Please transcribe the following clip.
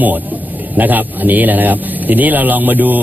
โหมดนะครับ อันนี้แหละนะครับ ทีนี้เราลองมาดู